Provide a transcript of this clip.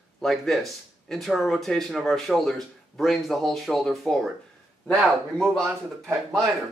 Like this. Internal rotation of our shoulders brings the whole shoulder forward. Now we move on to the pec minor.